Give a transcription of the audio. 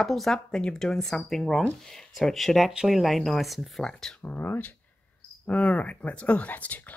Bubbles up, then you're doing something wrong. So it should actually lay nice and flat. All right. All right, oh, that's too close.